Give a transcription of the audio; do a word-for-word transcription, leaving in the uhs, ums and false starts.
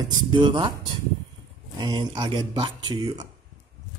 Let's do that and I'll get back to you.